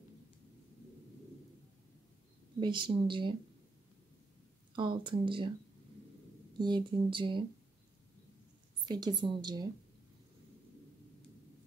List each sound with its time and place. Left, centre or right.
2.6 s speech: centre
4.7 s speech: centre
6.6 s speech: centre
8.8 s a woman's voice: centre